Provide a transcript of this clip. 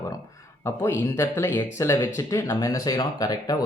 வரும். அப்போது இந்த இடத்துல எக்ஸில் வச்சுட்டு நம்ம என்ன செய்கிறோம்? கரெக்டாக.